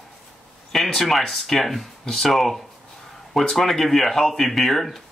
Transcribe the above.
into my skin. So what's going to give you a healthy beard